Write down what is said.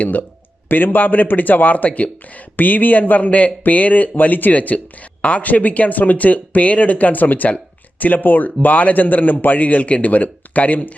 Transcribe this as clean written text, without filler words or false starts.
പെരുമ്പാമ്പിനെ പിടിച്ച വാർത്തയ്ക്ക് PV അൻവറിൻ്റെ പേര് വലിച്ചിഴച്ച് ആക്ഷേപിക്കാൻ ശ്രമിച്ച് പേരെടുക്കാൻ ശ്രമിച്ചാൽ ചിലപ്പോൾ ബാലചന്ദ്രനും പഴി കേൾക്കേണ്ടി വരും. കാര്യം